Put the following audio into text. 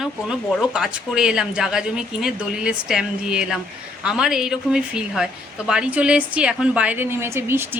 কোনো বড় কাজ করে এলাম, জায়গা জমি কিনে দলিলের স্ট্যাম্প দিয়ে এলাম, আমার এইরকমই ফিল হয়। তো বাড়ি চলে এসেছি, এখন বাইরে নেমেছে বৃষ্টি।